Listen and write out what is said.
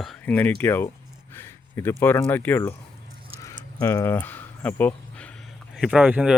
ഇങ്ങനെയൊക്കെ ആവും. ഇതിപ്പോൾ ഒരെണ്ണമൊക്കെ ഉള്ളൂ. അപ്പോൾ ഈ പ്രാവശ്യം.